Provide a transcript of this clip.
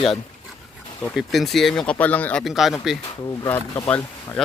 Yan. So 15 cm yung kapal ng ating canopy. So grabe kapal. Ayan.